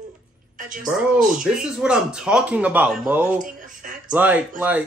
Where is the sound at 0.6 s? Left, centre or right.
Right.